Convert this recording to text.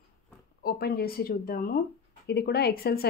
Open చేసి చూద్దాము. ఇది కూడా ఎక్సెల్.